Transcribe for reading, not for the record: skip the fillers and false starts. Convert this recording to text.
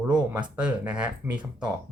Master นะฮะ มีคำตอบ